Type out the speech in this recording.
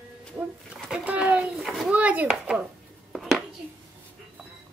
Это Владик.